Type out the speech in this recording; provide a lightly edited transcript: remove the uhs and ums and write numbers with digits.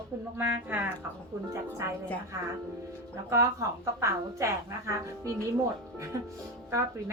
ขอบคุณมากๆค่ะ ขอบคุณจากใจเลยนะคะ แล้วก็ของกระเป๋าแจกนะคะ ปีนี้หมด ก็ปีหน้า